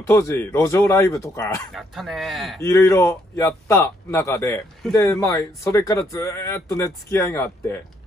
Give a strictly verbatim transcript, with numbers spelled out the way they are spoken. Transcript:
当時、路上ライブとか、やったね。いろいろやった中で、で、まあ、それからずーっとね、付き合いがあって。